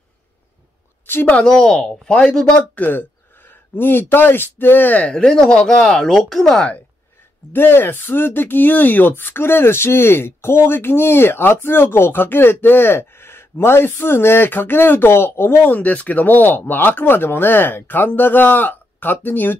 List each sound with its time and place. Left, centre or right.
1.0 s a sound: left
1.3 s speech: centre
2.7 s speech: left; by 6.7 s centre
7.5 s speech: left